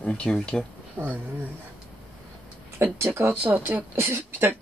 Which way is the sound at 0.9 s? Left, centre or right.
Right.